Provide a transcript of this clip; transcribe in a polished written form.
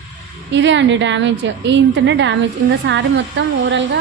ఇదే అండి డ్యామేజ్, ఇంతనే డ్యామేజ్. ఇంకా శారీ మొత్తం ఓవరాల్గా.